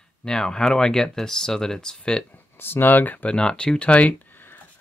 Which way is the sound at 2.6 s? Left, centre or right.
Left.